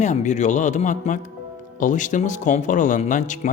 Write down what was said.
Bir yola adım atmak, alıştığımız konfor alanından çıkmak.